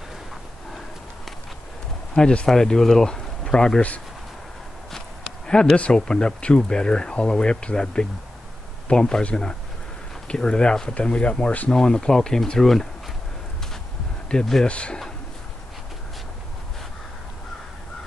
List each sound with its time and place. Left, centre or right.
2.1 s speech: centre
5.8 s speech: centre
11.7 s speech: centre
14.3 s speech: centre